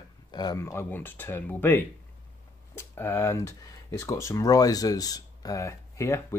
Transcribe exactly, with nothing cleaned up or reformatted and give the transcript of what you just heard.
um, I want to turn will be. And it's got some risers uh, here, which